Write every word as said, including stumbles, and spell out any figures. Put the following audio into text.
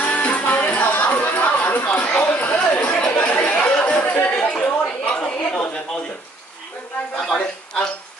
เป่าลูกเป่า เอาลูกเป่า เอาเป่าดิเอา